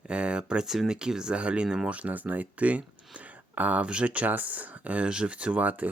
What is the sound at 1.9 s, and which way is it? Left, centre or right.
Speech, right.